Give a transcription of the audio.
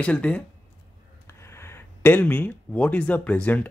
चलते हैं। Tell me what is the present